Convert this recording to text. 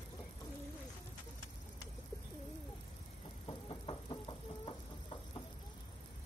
(no speech)